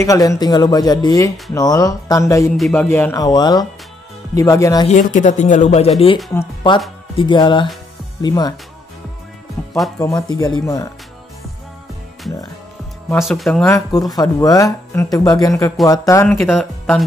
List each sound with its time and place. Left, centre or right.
0.0 s speech: centre
2.5 s speech: centre
4.8 s speech: left
7.2 s speech: left
9.9 s speech: centre
13.1 s speech: centre
13.7 s speech: centre